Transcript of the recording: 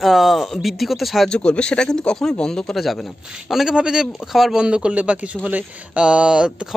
বৃদ্ধি করতে সাহায্য করবে, সেটা কিন্তু কখনোই বন্ধ করা যাবে না। অনেকে ভাবে যে খাবার বন্ধ করলে বা কিছু হলে।